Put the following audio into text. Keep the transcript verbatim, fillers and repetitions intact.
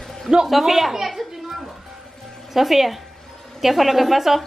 No, Sofía. No. Sofía, ¿qué fue lo que pasó?